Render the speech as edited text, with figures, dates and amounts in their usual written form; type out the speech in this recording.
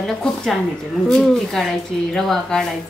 खूप छान येते. मग चिक्की काढायची, रवा काढायचा.